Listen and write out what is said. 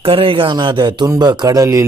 கரை காணாத துன்ப கடலில்.